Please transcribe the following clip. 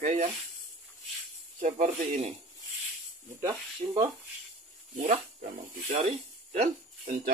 Yang seperti ini. Mudah, simpel, murah, gampang dicari, dan kencang.